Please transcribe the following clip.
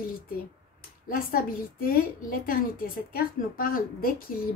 La stabilité, l'éternité. Cette carte nous parle d'équilibre.